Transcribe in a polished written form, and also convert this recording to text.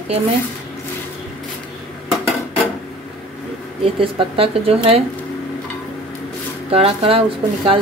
में ये तेज़पत्ता का जो है कड़ा कड़ा उसको निकाल।